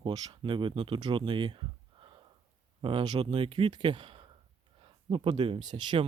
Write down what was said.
Також не видно тут жодної квітки. Ну, подивимося. Ще.